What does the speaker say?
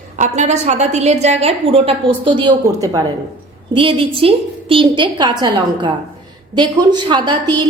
আপনারা সাদা তিলের জায়গায় পুরোটা পোস্ত দিয়েও করতে পারেন। দিয়ে দিচ্ছি 3টে কাঁচা লঙ্কা। দেখুন, সাদা তিল।